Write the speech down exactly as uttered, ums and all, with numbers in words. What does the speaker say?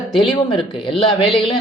தெளிவும் இருக்குது. எல்லா வேலைகளையும்.